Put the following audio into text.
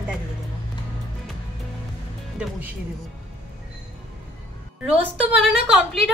দিয়ে দেবো, এটা বসিয়ে দেবো। রোস্ট তো বানানো কমপ্লিট।